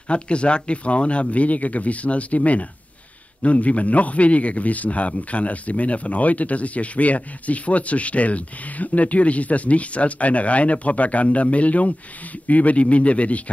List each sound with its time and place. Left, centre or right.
0.1 s a man's voice: left